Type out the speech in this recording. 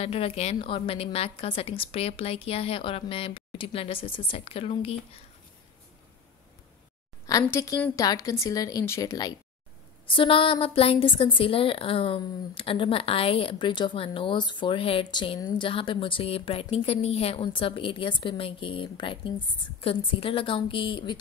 Blender again और मैंने Mac का setting spray apply किया है और अब मैं ब्यूटी ब्लेंडर से इसे सेट कर लूँगी। I am taking Tarte concealer in shade light. So now I'm applying this concealer under my eye, bridge of my nose, forehead, chin, जहाँ पे मुझे ये brightening करनी है उन सब areas पे मैं ये brightening concealer लगाऊंगी।